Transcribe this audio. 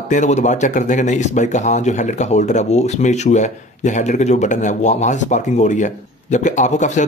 आते हैं तो वो दोबारा चेक करते हैं कि नहीं इस बाइक का हाँ जो हेडलाइट का होल्डर है वो उसमें इशू है, या हेडलाइट का जो बटन है वो वहाँ से स्पार्किंग हो रही है। जबकि आपको काफ़ी।